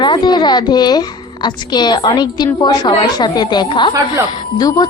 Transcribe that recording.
রাধে রাধে। আজকে অনেক দিন পর সবার সাথে দেখা। 2